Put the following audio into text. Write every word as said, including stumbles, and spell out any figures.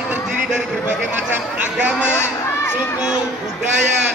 Terdiri dari berbagai macam agama, suku, budaya.